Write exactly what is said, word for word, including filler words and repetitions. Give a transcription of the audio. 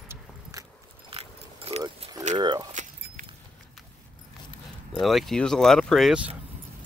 Good girl. I like to use a lot of praise.